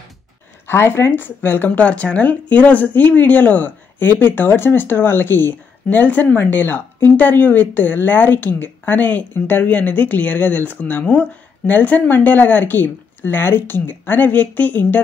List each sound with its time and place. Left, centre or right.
0.7 s speech: left